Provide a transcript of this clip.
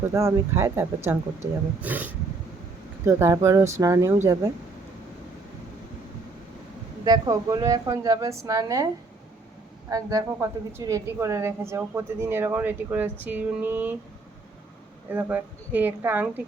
দাও, আমি খাই, তারপর চান করতে যাবো। তো তারপর ও স্নানেও যাবে। দেখো গোলু এখন যাবে স্নানে, আর দেখো কত কিছু রেডি করে রেখেছে। ও প্রতিদিন এরকম রেডি করে, চিরুনি, দেখো এই একটা আংটি।